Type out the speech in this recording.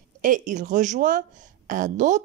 Et il rejoint un autre.